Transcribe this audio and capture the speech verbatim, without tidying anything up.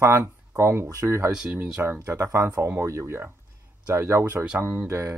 返江湖書喺市面上就得返《火舞耀陽》，就係邱瑞生嘅。